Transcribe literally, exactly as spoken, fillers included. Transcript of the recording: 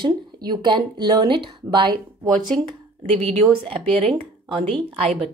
You can learn it by watching the videos appearing on the I button.